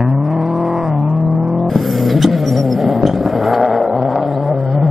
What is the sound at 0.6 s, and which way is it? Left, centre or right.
Vehicle, centre.